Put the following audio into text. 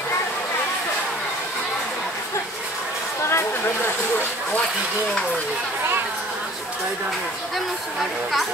でも座るか。